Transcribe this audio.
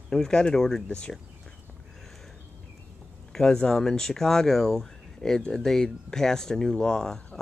And we've got it ordered this year. Because in Chicago, they passed a new law.